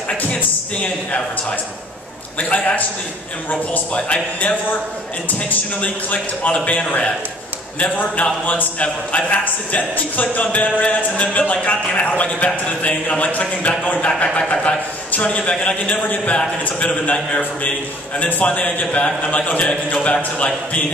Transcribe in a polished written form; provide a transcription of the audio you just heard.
I can't stand advertising. Like, I actually am repulsed by it. I've never intentionally clicked on a banner ad. Never, not once, ever. I've accidentally clicked on banner ads and then been like, God damn it, how do I get back to the thing? And I'm like clicking back, going back, back, back, back, back, trying to get back, and I can never get back, and it's a bit of a nightmare for me. And then finally I get back, and I'm like, okay, I can go back to like being